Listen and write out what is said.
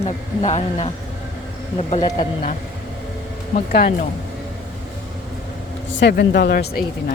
Na ano na, nabalatan na. Magkano? $7.89.